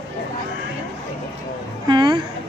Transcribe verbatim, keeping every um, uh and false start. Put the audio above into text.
Hmm?